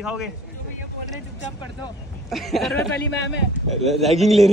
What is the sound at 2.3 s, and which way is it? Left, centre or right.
Speech, centre.